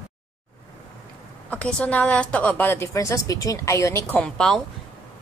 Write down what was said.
Okay, so now let's talk about the differences between ionic compound.